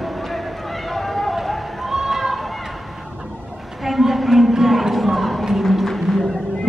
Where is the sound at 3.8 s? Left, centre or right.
Centre.